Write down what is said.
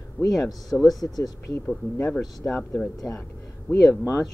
We have solicitous people who never stop their attack. We have monstrous.